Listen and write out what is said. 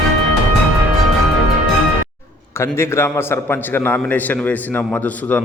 కంది గ్రామ సర్పంచ్గా నామినేషన్ వేసిన మధుసూదన్.